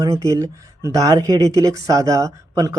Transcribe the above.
परभणीतील धारखेड येथील एक साधा पण.